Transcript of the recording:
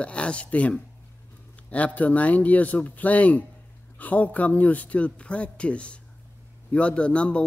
Asked him, after 9 years of playing, how come you still practice? You are the number